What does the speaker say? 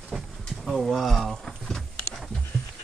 Oh wow.